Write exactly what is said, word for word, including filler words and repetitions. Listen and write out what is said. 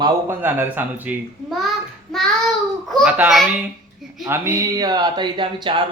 माऊ पण जाणार आहे सानूची. मा- माऊ खूप. आता आम्ही आम्ही अं, आता इथे आम्ही चार.